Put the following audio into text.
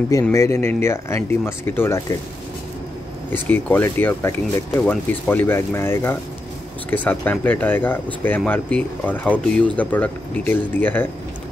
Champion made in India anti mosquito racket. इसकी quality और packing देखते हैं। One piece poly bag में आएगा, उसके साथ पैम्पलेट आएगा, उस पर MRP और how to use the product details दिया है।